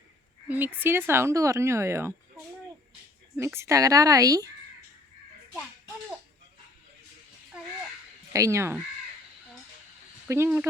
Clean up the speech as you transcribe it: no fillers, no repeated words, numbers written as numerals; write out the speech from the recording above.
മിക്സിയുടെ സൗണ്ട് കുറഞ്ഞു പോയോ? മിക്സി തകരാറായി. കഴിഞ്ഞോ? കുഞ്ഞിങ്ങോട്ട്.